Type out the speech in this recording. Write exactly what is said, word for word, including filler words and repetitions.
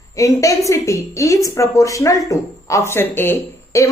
Intensity is proportional to option A.